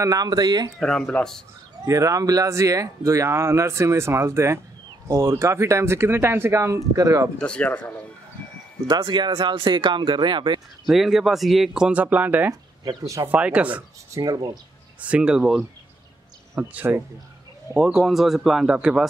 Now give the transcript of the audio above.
नाम बताइए। रामविलास। ये रामविलास जी हैं जो यहाँ नर्सरी में संभालते हैं और काफ़ी टाइम से, कितने टाइम से काम कर रहे हो आप? 10-11 साल हो गए। 10-11 साल से ये काम कर रहे हैं यहाँ पे। लेकिन इनके पास ये कौन सा प्लांट है? Ficus. Single ball. Single ball. अच्छा जी। और कौन सा प्लांट है आपके पास?